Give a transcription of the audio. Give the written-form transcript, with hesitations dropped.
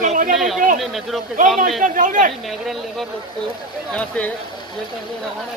अपने नजरों के सामने सभी माइग्रेंट लेबर लोग को यहाँ से ये करके रवाना।